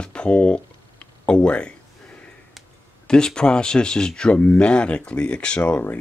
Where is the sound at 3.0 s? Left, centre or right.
Centre.